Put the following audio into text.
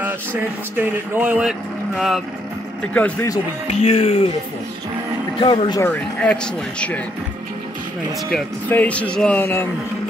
Sand it, stain it, and oil it, because these will be beautiful. The covers are in excellent shape. And it's got the faces on them.